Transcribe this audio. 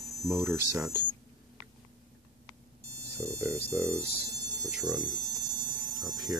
motor set. So there's those which run up here.